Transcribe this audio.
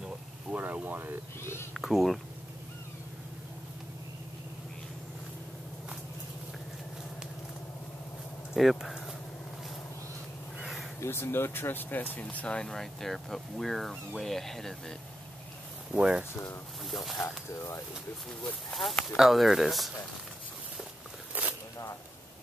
What I wanted it to be. Cool. Yep. There's a no trespassing sign right there, but we're way ahead of it. Where? So we don't have to, like, if we went past it. Oh, there it is. We're not.